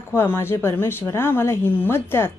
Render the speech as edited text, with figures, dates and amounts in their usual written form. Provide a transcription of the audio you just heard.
दाखवा. माझे परमेश्वरा, मला हिंमत द्या.